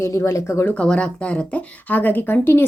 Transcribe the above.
ಹೇಳಿರುವ ಲೆಕ್ಕಗಳು ಕವರ್ ಆಗ್ತಾ ಇರುತ್ತೆ. ಹಾಗಾಗಿ ಕಂಟಿನ್ಯೂಸ್.